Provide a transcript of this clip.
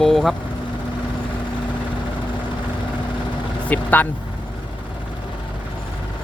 ครับ 10 ตัน